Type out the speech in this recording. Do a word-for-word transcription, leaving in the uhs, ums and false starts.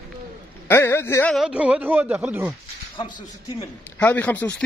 اي ادحي هذا، ادحوه ادحوه داخل ادحوه. خمسة وستين مليون. هذه خمسة وستين.